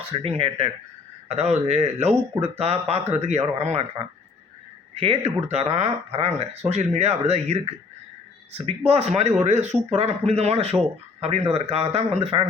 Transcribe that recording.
Spreading hatred. அதாவது love கொடுத்தா பார்க்குறதுக்கு யாரும் வரமாட்றான், ஹேட்டு கொடுத்தா தான் வராங்க. சோஷியல் மீடியா அப்படி தான் இருக்குது. ஸோ பிக் பாஸ் மாதிரி ஒரு சூப்பரான புனிதமான ஷோ அப்படின்றதற்காக தான் வந்து ஃபேன்ஸ்.